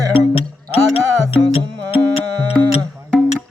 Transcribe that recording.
ஆகாசம் சும்மா.